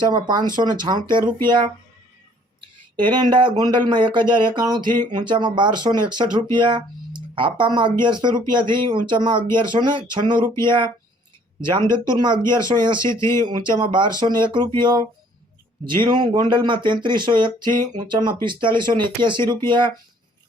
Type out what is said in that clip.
ઊંચામાં 576 રૂપિયા. એરેન્ડા ગોંડલમાં 1091થી ઊંચામાં 1261 રૂપિયા. હાપામાં 1100 રૂપિયાથી ઊંચામાં 1196 રૂપિયા. જામજોધપુરમાં 1180થી ઊંચામાં 1201 રૂપિયો. જીરું ગોંડલમાં 3301થી ઊંચામાં 4581 રૂપિયા.